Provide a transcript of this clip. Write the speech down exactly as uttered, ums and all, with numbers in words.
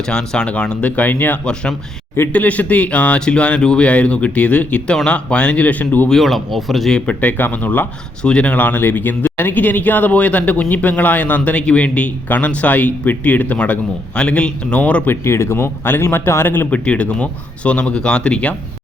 ചാൻസാണ് കാണുന്നത്. കഴിഞ്ഞ വർഷം എട്ട് ലക്ഷത്തി ആ, ചില്വാനം രൂപയായിരുന്നു കിട്ടിയത്. ഇത്തവണ പതിനഞ്ച് ലക്ഷം രൂപയോളം ഓഫർ ചെയ്യപ്പെട്ടേക്കാമെന്നുള്ള സൂചനകളാണ് ലഭിക്കുന്നത്. തനിക്ക് ജനിക്കാതെ പോയ തന്റെ കുഞ്ഞിപ്പെങ്ങളായ നന്ദനയ്ക്ക് വേണ്ടി കണ്ണൻ സായി പെട്ടിയെടുത്ത് മടങ്ങുമോ, അല്ലെങ്കിൽ നോറ പെട്ടിയെടുക്കുമോ, അല്ലെങ്കിൽ മറ്റാരെങ്കിലും പെട്ടിയെടുക്കുമോ? സോ നമുക്ക് കാത്തിരിക്കാം.